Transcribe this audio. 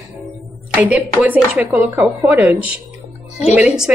Aí depois a gente vai colocar o corante. Primeiro a gente vai